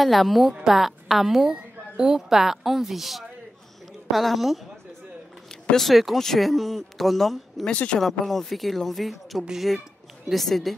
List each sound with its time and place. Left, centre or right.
0.0 s a woman's voice: centre
5.5 s speech: centre
7.7 s speech: left
8.0 s speech: centre